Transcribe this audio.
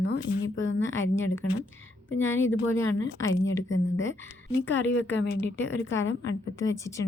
ഇനിയിപ്പോൾ ഇതൊന്ന് അരിഞ്ഞെടുക്കണം. അപ്പോൾ ഞാൻ ഇതുപോലെയാണ് അരിഞ്ഞെടുക്കുന്നത്. ഇനി കറി വെക്കാൻ വേണ്ടിയിട്ട് ഒരു കലം അടുപ്പത്ത് വെച്ചിട്ടുണ്ട്.